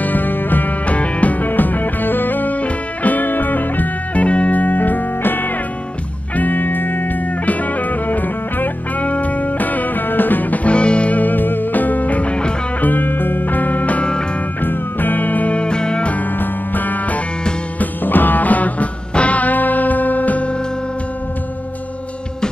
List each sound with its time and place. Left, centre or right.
0.0 s music: left
12.8 s music: left; by 16.1 s centre
16.1 s music: left